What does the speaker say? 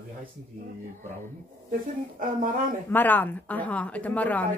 Wie heißen die Braunen? Das sind Marane. Маран, ага, это мараны.